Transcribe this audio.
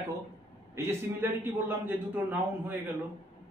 দেখো, এই যে সিমিলারিটি বললাম যে দুটো নাউন হয়ে গেল।